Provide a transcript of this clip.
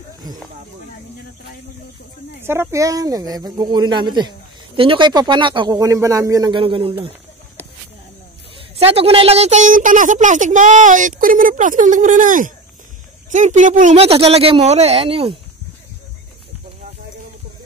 Sarap yan. Eh, ba't kukunin namin ito eh. Hindi nyo kayo papanat. O kukunin ba namin yun ng ganun-ganun lang. Sa huwag mo na ilagay tayo yung tana sa plastic mo. Eh, kunin mo na yung plastic, lagay mo rin eh. Sa'yo, pinupuno mo, tapos lalagay mo ulit. Ano yun?